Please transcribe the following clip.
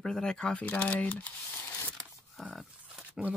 That I coffee dyed. Little